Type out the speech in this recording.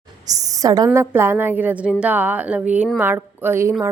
ಸಡನ್ನಾಗಿ ಪ್ಲ್ಯಾನ್ ಆಗಿರೋದ್ರಿಂದ ನಾವು ಏನು.